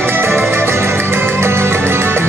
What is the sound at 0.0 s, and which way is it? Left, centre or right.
Music, right.